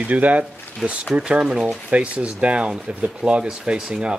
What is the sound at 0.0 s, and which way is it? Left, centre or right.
Speech, right.